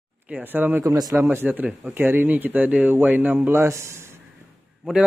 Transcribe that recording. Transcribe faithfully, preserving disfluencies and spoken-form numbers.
Okey, assalamualaikum dan selamat sejahtera. Okey, hari ini kita ada Y enam belas. Model